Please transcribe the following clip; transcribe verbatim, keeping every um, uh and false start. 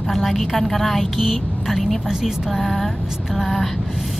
Lagi kan, karena Aiki kali ini pasti setelah setelah.